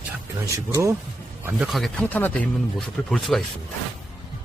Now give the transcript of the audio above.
자, 이런 식으로 완벽하게 평탄화되어 있는 모습을 볼 수가 있습니다.